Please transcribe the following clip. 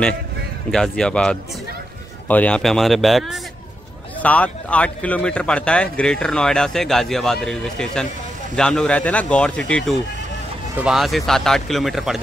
गाज़ियाबाद। और यहाँ पे हमारे बैग्स 7-8 किलोमीटर पड़ता है ग्रेटर नोएडा से गाज़ियाबाद रेलवे स्टेशन, जहाँ हम लोग रहते हैं ना गौर सिटी 2, तो वहाँ से 7-8 किलोमीटर पड़।